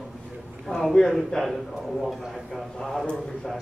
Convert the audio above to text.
We had looked at it a while back, I don't remember exactly.